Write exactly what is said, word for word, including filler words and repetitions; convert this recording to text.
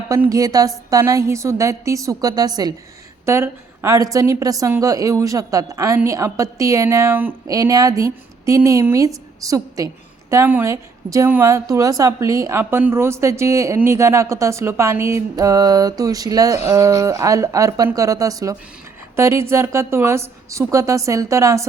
आपण घेत असतानाही सुद्धा ती सुकत असेल तर अडचणी प्रसंग येऊ शकतात आणि आपत्ती येण्या येण्याआधी ती नेहमीच सुकते. त्यामुळे जेव्हा तुळस आपली आपण रोज त्याची निगा राखत असलो, पाणी तुळशीला आल अर्पण करत असलो तरी जर का तुळस सुकत असेल तर असं.